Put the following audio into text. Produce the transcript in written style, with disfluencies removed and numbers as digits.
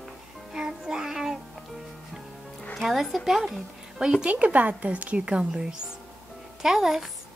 Tell us about it. What do you think about those cucumbers? Tell us.